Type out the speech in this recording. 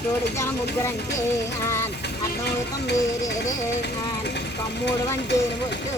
తోడి జన ముగ్గురంటే అర్థమవుతుంది రే రే. తమ్ముడు అంటే.